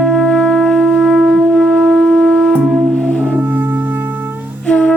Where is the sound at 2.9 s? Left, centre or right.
Centre.